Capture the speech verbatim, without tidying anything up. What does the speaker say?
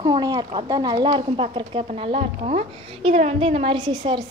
கோணையாக இருக்கும், அதுதான் நல்லாயிருக்கும் பார்க்குறக்கு. அப்போ நல்லாயிருக்கும். இதில் வந்து இந்த மாதிரி சிசர்ஸ்.